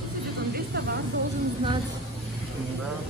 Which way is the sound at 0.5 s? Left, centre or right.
Right.